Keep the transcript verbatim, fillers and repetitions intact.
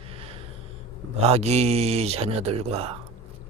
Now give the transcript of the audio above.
마귀 자녀들과.